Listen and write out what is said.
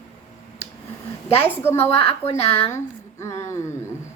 Guys, gumawa ako ng